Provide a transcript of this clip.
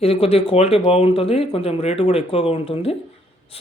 ఇది కొద్దిగా క్వాలిటీ బాగుంటుంది, కొంచెం రేటు కూడా ఎక్కువగా ఉంటుంది.